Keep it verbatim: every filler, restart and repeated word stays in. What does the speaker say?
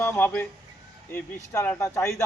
হবে, এই বীজটার একটা চাহিদা।